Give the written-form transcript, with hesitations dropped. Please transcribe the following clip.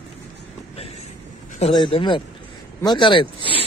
رضا مالك ما قريت.